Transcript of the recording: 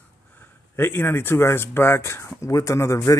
AE92 guys, back with another video.